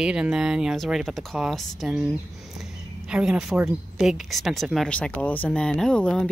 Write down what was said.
And then, you know, I was worried about the cost and how are we going to afford big, expensive motorcycles? And then, oh, lo and